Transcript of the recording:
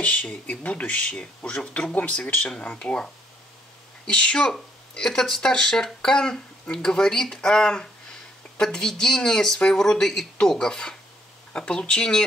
И будущее уже в другом совершенно амплуа. Еще этот старший аркан говорит о подведении своего рода итогов, о получении.